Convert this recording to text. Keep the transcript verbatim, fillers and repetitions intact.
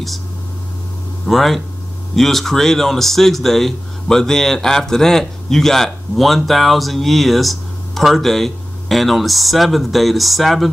Right? You was created on the sixth day, but then after that, you got one thousand years per day. And on the seventh day, the Sabbath.